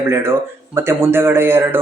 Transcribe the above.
Blade ಮತ್ತೆ ಮುಂದೆಗಡೆ ಎರಡು.